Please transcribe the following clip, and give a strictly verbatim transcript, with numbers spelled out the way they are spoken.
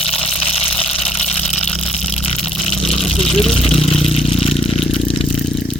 Sulfürün.